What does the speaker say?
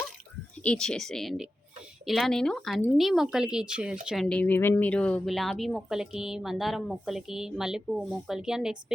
ఇచ్చేసేయండి. ఇలా నేను అన్ని మొక్కలకి ఇచ్చేయచ్చండి. ఈవెన్ మీరు గులాబీ మొక్కలకి, మందారం మొక్కలకి, మల్లెపువ్వు మొక్కలకి అండ్.